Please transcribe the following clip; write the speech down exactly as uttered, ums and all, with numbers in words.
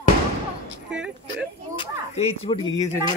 ചേച്ചി പൊട്ടിക്ക്, ചേച്ചി.